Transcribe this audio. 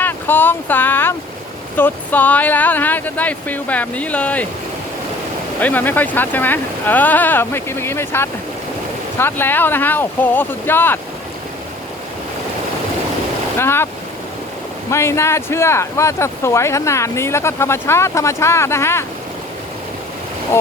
คลองสาม สุดซอยแล้วนะฮะ จะได้ feel แบบนี้เลย เฮ้ย มันไม่ค่อยชัดใช่ไหมเออเมื่อกี้ไม่ชัด ชัดแล้วนะฮะ โอ้โห สุดยอด นะครับ ไม่น่าเชื่อว่าจะสวยขนาดนี้แล้วก็ธรรมชาติธรรมชาตินะฮะ